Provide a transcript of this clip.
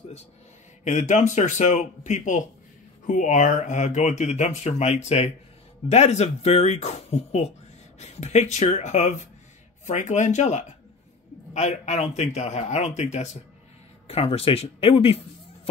In the dumpster, so people who are going through the dumpster might say, that is a very cool picture of Frank Langella. I don't think that'll happen. I don't think that's a conversation. It would be